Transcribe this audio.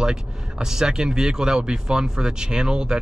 Like a second vehicle that would be fun for the channel.